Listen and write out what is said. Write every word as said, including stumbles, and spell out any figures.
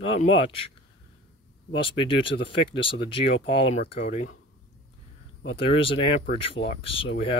Not much. Must be due to the thickness of the geopolymer coating. But there is an amperage flux, so we have